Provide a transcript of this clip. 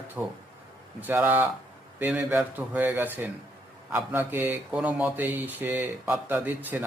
যারা প্রেমে ব্যর্থ হয়ে গেছেন, আপনাকে কোনো মতেই সে পাত্তা দিচ্ছে না।